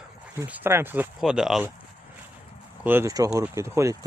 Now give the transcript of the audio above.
Стараємося за погоди, але коли до чого руки доходять,